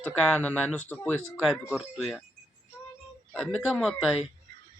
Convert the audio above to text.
काय आणणार नाही, नुसतं पैसे काय बी करतोय. मी कमवत आहे.